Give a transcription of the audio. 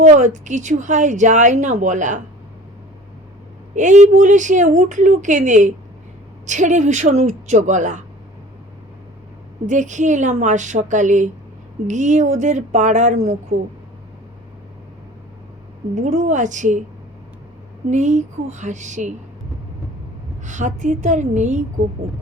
কিছু হায় যায় না বলা। এই বলে সে উঠল কেঁদে, ছেড়ে ভীষণ উচ্চ গলা। দেখে এলাম আজ সকালে গিয়ে ওদের পাড়ার মুখো। বুড়ো আছে, নেই কো হাসি, হাতে তার নেই কো হুঁকো।